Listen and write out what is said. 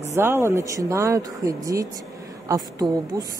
Вокзала начинают ходить автобусы.